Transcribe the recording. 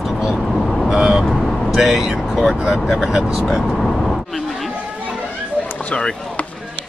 Day in court that I've ever had to spend. Sorry.